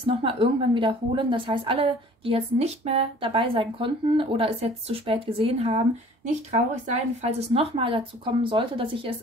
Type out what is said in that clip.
Nochmal irgendwann wiederholen. Das heißt, alle, die jetzt nicht mehr dabei sein konnten oder es jetzt zu spät gesehen haben, nicht traurig sein, falls es nochmal dazu kommen sollte, dass ich es